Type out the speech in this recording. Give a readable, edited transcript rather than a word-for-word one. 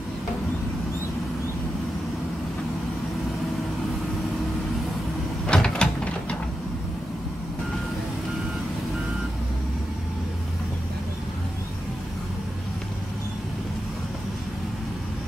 (no speech)